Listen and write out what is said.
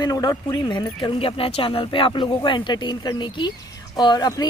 मैं no doubt पूरी मेहनत करूंगी अपने चैनल पे आप लोगों को एंटरटेन करने की और अपने।